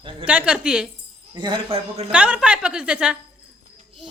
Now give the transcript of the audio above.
काय करतीये? यार, पाय पकडला. का बरं पाय पकड त्याचा?